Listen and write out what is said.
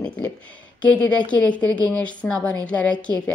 Edilib. Qeyd edək ki, elektrik enerjisinin abonentlərə keyfiyyətli